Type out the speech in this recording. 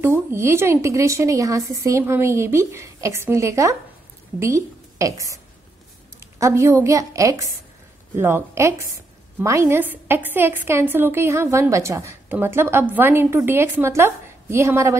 ये जो इंटीग्रेशन है यहाँ से सेम हमें ये भी x मिलेगा dx। अब ये हो गया x log x minus x से x cancel होके यहाँ 1 बचा, तो मतलब अब 1 into D x मतलब ये हमारा।